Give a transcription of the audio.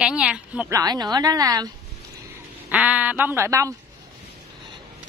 Cả nhà, một loại nữa đó là bông đội bông.